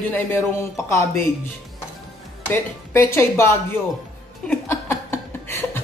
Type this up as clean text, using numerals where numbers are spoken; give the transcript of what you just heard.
Yun ay merong pa-cabbage. Pechay Bagyo.